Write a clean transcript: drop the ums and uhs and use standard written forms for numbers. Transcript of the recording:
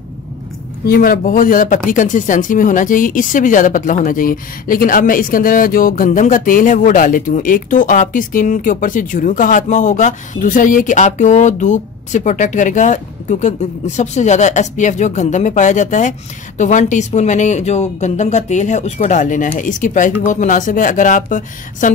ये हमारा बहुत ज़्यादा पतली कंसिस्टेंसी में होना चाहिए, इससे भी ज़्यादा पतला होना चाहिए। लेकिन अब मैं इसके अंदर जो गंदम का तेल है वो डाल लेती हूँ। एक तो आपकी स्किन के ऊपर से झुर्रियों का खात्मा होगा, दूसरा ये कि आपको धूप से प्रोटेक्ट करेगा, क्योंकि सबसे ज़्यादा SPF जो गंदम में पाया जाता है। तो 1 टीस्पून मैंने जो गंदम का तेल है उसको डाल लेना है। इसकी प्राइस भी बहुत मुनासिब है। अगर आप सन